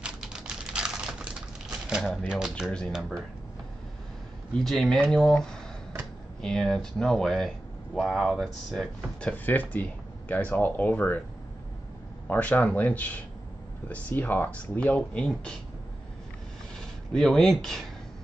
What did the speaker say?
The old jersey number. EJ Manuel, and no way. Wow, that's sick. To 50. Guys all over it. Marshawn Lynch for the Seahawks. Leo Inc. Leo Inc.